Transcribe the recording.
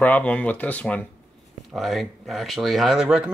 Problem with this one. I actually highly recommend.